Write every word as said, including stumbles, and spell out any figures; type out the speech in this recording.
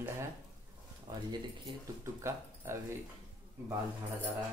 है। और ये देखिए टुक टुक का अभी बाल झाड़ा जा रहा है।